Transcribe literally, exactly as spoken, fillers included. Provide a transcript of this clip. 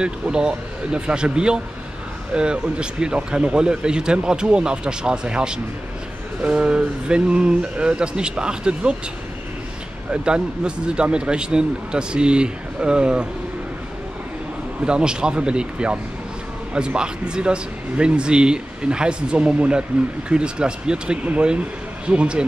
Oder eine Flasche Bier. Und es spielt auch keine Rolle, welche Temperaturen auf der Straße herrschen. Wenn das nicht beachtet wird, dann müssen Sie damit rechnen, dass Sie mit einer Strafe belegt werden. Also beachten Sie das, wenn Sie in heißen Sommermonaten ein kühles Glas Bier trinken wollen, suchen Sie